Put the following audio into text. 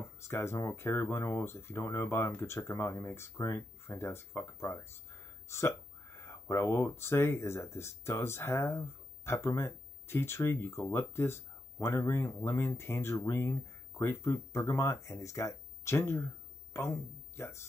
This guy's normal carrier blend oils. If you don't know about him, go check him out. He makes great, fantastic fucking products. So, what I will say is that this does have peppermint, tea tree, eucalyptus, wintergreen, lemon, tangerine, grapefruit, bergamot, and it's got ginger. Boom. Yes.